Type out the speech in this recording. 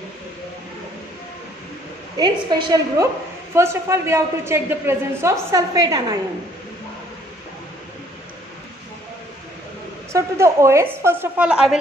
In special group, first of all we have to check the presence of sulfate anion. So to the OS, first of all I will